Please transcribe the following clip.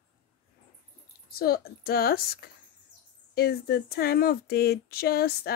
So dusk is the time of day just